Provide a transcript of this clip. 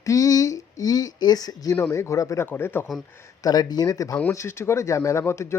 TES জিনোমে ঘোরাফেরা করে তখন তারা ডিএনএতে ভাঙন সৃষ্টি করে, যা মেরামতের জন্য।